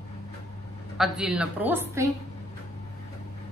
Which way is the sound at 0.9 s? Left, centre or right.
Centre.